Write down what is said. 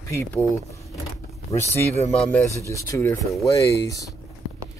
People receiving my messages two different ways.